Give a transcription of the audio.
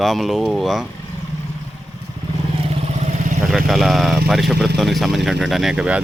దోమలు, రకరకాల పరిశుభ్రతకి సంబంధించినటువంటి అనేక వ్యాధులు.